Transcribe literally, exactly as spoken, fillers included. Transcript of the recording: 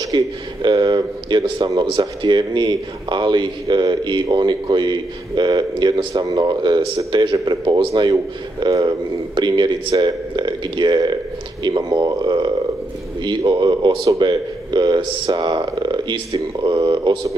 Jednostavno zahtjevniji, ali i oni koji jednostavno se teže prepoznaju, primjerice gdje imamo i osobe sa istim osobnim